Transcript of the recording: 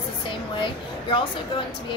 The same way. You're also going to be